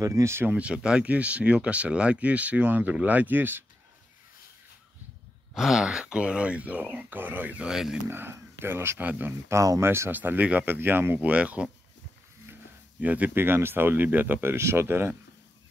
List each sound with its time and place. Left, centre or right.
0.0 s speech: right
0.5 s speech: centre
5.5 s speech: centre; by 7.6 s right
7.6 s speech: centre
8.1 s speech: right
9.5 s speech: right; by 11.7 s centre
13.0 s speech: centre